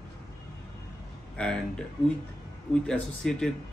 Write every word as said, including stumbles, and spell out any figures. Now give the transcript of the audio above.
And with with associated.